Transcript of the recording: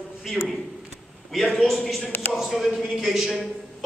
theory. We have to also teach them soft skills and communication.